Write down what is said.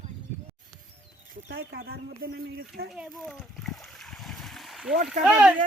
কোথায় কাদার মধ্যে নেমে গেছে? ওট কাদা দিয়ে।